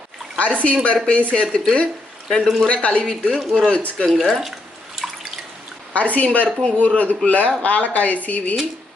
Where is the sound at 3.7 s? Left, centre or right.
Left.